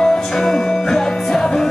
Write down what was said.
Хотя бы.